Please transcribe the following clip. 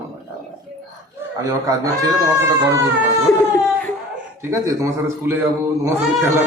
আমি আমার কাজ বাজ ছেড়ে তোমার সাথে ঘরে বসে থাকবো, ঠিক আছে? তোমার সাথে স্কুলে যাবো, তোমার সাথে খেলা।